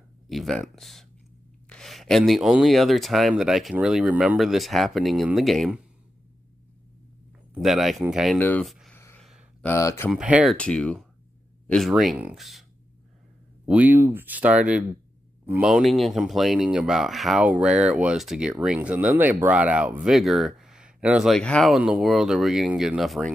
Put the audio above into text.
events. And the only other time that I can really remember this happening in the game that I can kind of compare to is rings. We started moaning and complaining about how rare it was to get rings. And then they brought out Vigor, and I was like, how in the world are we going to get enough rings?